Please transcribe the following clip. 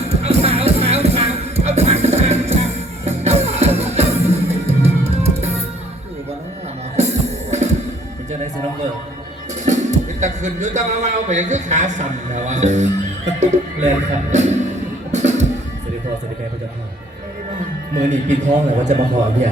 เอาขาเอาขาเอาขาเอาขาขาขา คือบ่น่าเนาะ เป็นเจ้าได้สนองเบอร์ เป็นตะคืนอยู่ตั้งเอาไปคือขาสั่นนะวะ แรงครับ สวัสดีพ่อสวัสดีแม่พระเจ้าค่ะ มือหนีปีนท้องแล้วว่าจะมาขออนุญาต